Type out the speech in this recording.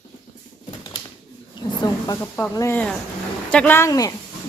มาส่งปลากระป๋องแล้วจักล่างแม่